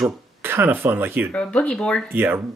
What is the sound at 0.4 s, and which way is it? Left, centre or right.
Speech, right.